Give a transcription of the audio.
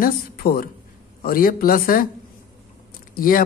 -4 और ये प्लस है, ये।